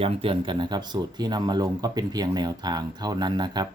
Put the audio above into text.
ย้ำเตือนกันนะครับ สูตรที่นำมาลงก็เป็นเพียงแนวทางเท่านั้นนะครับ